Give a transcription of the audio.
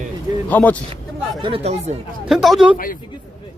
How much? 10,000. 10,000?